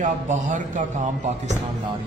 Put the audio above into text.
आप बाहर का काम पाकिस्तान ला रहे हैं।